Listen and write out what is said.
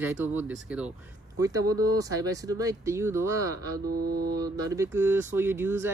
ないと思うんですけど、こういったものを栽培する前っていうのは、なるべくそういう粒剤。